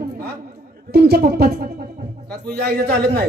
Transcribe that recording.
हा? तुमच्या पप्पाच. का तुझ्या आईचं चालत नाही?